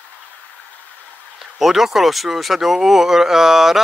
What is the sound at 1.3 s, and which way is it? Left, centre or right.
Speech, centre.